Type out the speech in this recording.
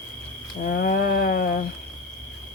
Ha.